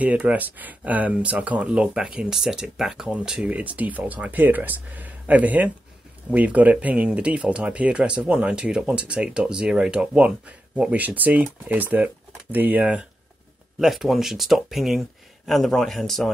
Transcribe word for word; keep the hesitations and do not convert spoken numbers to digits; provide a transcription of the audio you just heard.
Address, um, so I can't log back in to set it back onto its default I P address. Over here, we've got it pinging the default I P address of one nine two dot one six eight dot zero dot one. What we should see is that the uh, left one should stop pinging and the right hand side